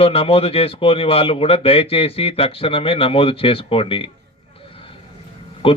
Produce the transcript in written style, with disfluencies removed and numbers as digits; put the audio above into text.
నమోదు చేసుకోని వాళ్ళు కూడా దయచేసి తక్షణమే నమోదు చేసుకోండి.